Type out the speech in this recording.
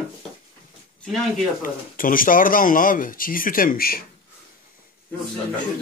İnan ki yaparım. Sonuçta Ardahanlı abi. Çiğ süt emmiş. Yok.